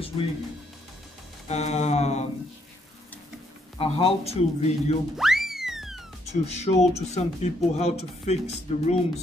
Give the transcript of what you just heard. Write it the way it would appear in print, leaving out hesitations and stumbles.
Week a how-to video to show to some people how to fix the rooms.